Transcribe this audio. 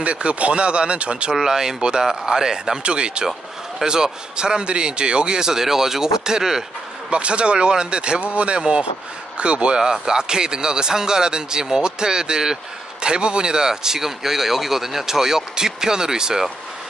근데 그 번화가는 전철 라인보다 아래 남쪽에 있죠. 그래서 사람들이 이제 여기에서 내려가지고 호텔을 막 찾아가려고 하는데 대부분의 뭐 그 뭐야 그 아케이드인가 그 상가라든지 뭐 호텔들 대부분이 다 지금 여기가 여기거든요. 저 역 뒤편으로 있어요.